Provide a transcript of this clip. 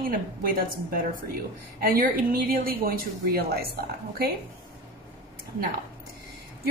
In a way that's better for you. And you're immediately going to realize that, okay? Now,